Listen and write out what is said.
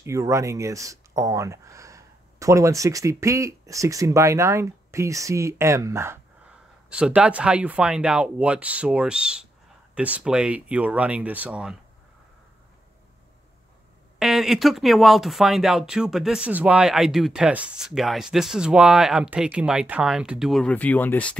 you're running is on. 2160p, 16:9, PCM. So that's how you find out what source display you're running this on. And it took me a while to find out too, but this is why I do tests, guys. This is why I'm taking my time to do a review on this.